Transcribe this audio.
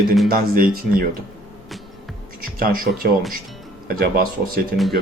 Bedeninden zeytin yiyordu. Küçükken şoke olmuştum. Acaba sosyetenin